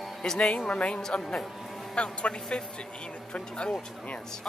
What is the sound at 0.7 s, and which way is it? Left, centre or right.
Speech, left.